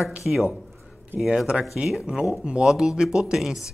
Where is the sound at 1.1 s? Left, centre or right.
Right.